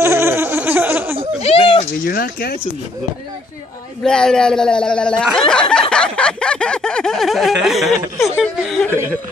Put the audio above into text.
Baby, you're not catching them. Blah, blah, blah, blah, blah, blah.